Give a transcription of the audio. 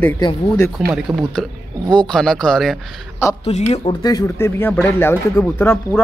देखते हैं, वो देखो हमारे कबूतर वो खाना खा रहे हैं। अब तो ये उड़ते छुड़ते भी हैं, बड़े लेवल के कबूतर हैं। पूरा।